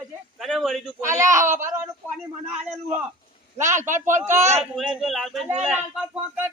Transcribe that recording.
કને મળી તું પોણી? અલ્યા, હવા ભરવાનું પાણી મને આલેલું હો. લાલભાઈ ફોન કર. બોલાય, બોલાય તો લાલભાઈ બોલાય. અલ્યા, લાલભાઈ ફોન કર.